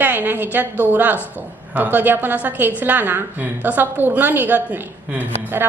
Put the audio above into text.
काय ना, ह्याच्यात दोरा असतो, तो कधी आपण असा खेचला ना तसा पूर्ण निघत नाही. तर.